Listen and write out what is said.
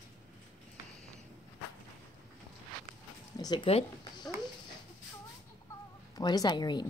Is it good? What is that you're eating?